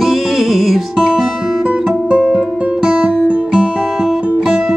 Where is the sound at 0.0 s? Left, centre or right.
Centre.